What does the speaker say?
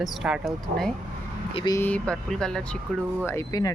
Start అవుతున్నాయి. ఇవి purple colour చిక్కుడు అయిపోయినట్టు.